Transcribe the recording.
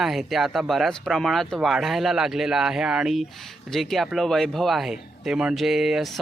आहे ते आता बऱ्याच प्रमाणात वाढायला लागलेलं आहे आणि जे की आपलं वैभव आहे ते म्हणजे.